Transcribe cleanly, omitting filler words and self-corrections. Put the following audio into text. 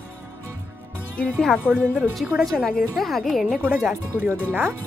ಈ ರೀತಿ ಹಾಕೊಳ್ಳೋದ್ರಿಂದ ರುಚಿ ಕೂಡ ಚೆನ್ನಾಗಿರುತ್ತೆ, ಹಾಗೆ ಎಣ್ಣೆ ಕೂಡ ಜಾಸ್ತಿ ಕುಡಿಯೋದಿಲ್ಲ.